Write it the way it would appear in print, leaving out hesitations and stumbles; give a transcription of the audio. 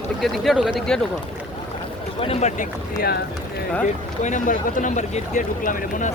দিক দিয়ে ঢোকো, দিক দিয়ে ঢোকো। কয় নাম্বার দিক দিয়া? হ্যাঁ? গেট কয় নাম্বার, কত নাম্বার গেট দিয়ে ঢুকলাম এটা মনে আছে?